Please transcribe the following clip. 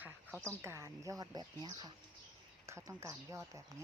ค่ะเขาต้องการยอดแบบนี้ค่ะ เขาต้องการยอดแบบนี้